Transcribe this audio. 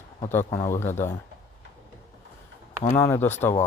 Отак вона виглядає. Вона не доставала.